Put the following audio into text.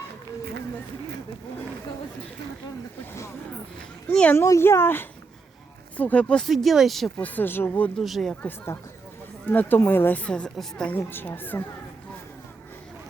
Можна зрізати, бо мені здалося, що ти, напевно, не хочеш. Ні, ну я, слухай, посиділа, ще посижу, бо дуже якось так натомилася останнім часом.